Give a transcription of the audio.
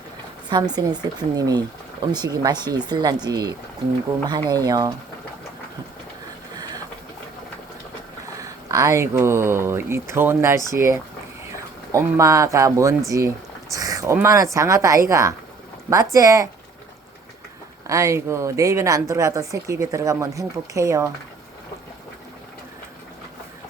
삼순이 셰프님이 음식이 맛이 있을란지 궁금하네요. 아이고, 이 더운 날씨에 엄마가 뭔지 참, 엄마는 장하다 아이가. 맞지? 아이고, 내 입에는 안 들어가도 새끼 입에 들어가면 행복해요.